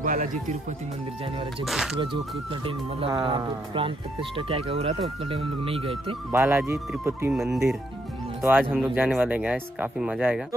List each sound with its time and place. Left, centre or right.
0.0 s speech: right
1.6 s speech: centre
2.6 s speech: right
6.3 s speech: centre